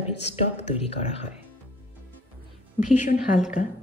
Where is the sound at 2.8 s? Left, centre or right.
Left.